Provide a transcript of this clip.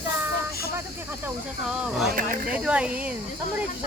카파도키아 갔다 오셔서 와인, 레드 와인 선물해 주셨.